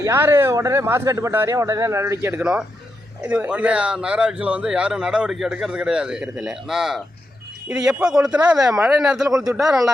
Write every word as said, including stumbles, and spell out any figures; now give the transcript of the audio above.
யார் உடனே மாசு கட்டுப்பாட்டு வாரியம் உடனே நடவடிக்கை எடுக்கணும். இது உடனே நகராட்சியில் வந்து யாரும் நடவடிக்கை எடுக்கிறது கிடையாது. இருக்கிறது இல்லை. என்ன? இது எப்போ கொளுத்துனா அந்த மழை நேரத்தில் கொளுத்தி விட்டா நல்லா.